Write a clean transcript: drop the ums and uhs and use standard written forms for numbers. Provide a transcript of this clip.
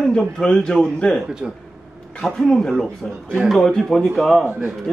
좀 덜 좋은데 그렇죠. 가품은 별로 없어요. 지금도 얼핏 보니까 네.